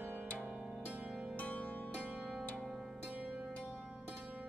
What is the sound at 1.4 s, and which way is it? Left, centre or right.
Music, left.